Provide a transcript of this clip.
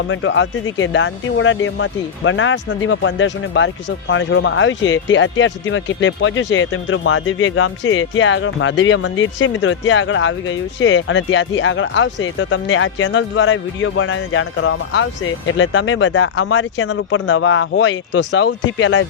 કમેન્ટો આવતી હતી કે દાંતીવાડા ડેમમાંથી બનાસ નદીમાં 1512 ક્યુસેક પાણી છોડવામાં આવ્યું છે, તે અત્યાર સુધીમાં કેટલે પહોંચ્યું છે? તો મિત્રો, મહાદેવીય ગામ છે ત્યાં આગળ મહાદેવીય મંદિર છે મિત્રો, ત્યાં આગળ આવી ગયું છે અને ત્યાંથી આગળ આવશે તો તમને આ ચેનલ દ્વારા વિડીયો બનાવીને જાણ કરવામાં આવશે. એટલે તમે બધા અમારી ચેનલ ઉપર નવા હોય તો સૌથી પહેલા.